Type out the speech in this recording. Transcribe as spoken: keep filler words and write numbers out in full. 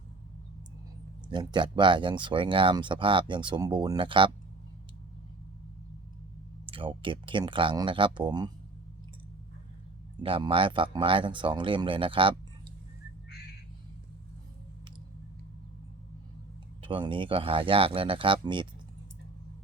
ยังจัดว่ายังสวยงามสภาพยังสมบูรณ์นะครับ เอาเก็บเข้มขลังนะครับผม ด้ามไม้ฝักไม้ทั้งสองเล่มเลยนะครับ ช่วงนี้ก็หายากแล้วนะครับ มีด